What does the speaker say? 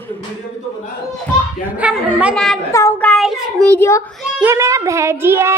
हम बनाता हूँ गाइस वीडियो। ये मेरा भैजी है।